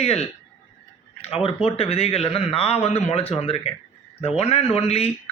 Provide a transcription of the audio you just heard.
அவர் போட்ட விதைகள்லேருந்து நான் வந்து முளைச்சி வந்திருக்கேன். The one and only.